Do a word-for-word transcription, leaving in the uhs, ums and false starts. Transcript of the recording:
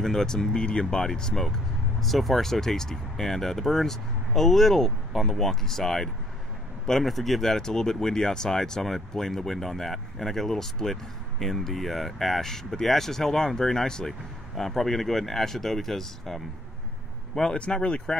Even though it's a medium-bodied smoke. So far, so tasty. And uh, the burn's a little on the wonky side, but I'm gonna forgive that. It's a little bit windy outside, so I'm gonna blame the wind on that. And I got a little split in the uh, ash, but the ash has held on very nicely. I'm probably gonna go ahead and ash it though because, um, well, it's not really cracking.